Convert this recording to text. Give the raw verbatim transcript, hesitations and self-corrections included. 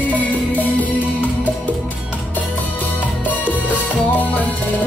Es como en ti.